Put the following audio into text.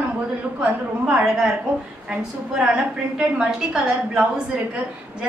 பண்ணும்போது லுக் வந்து ரொம்ப அழகாக இருக்கும். அண்ட் சூப்பரான printed multi colour blouse இருக்குது.